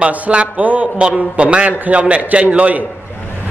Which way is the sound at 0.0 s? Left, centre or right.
Right.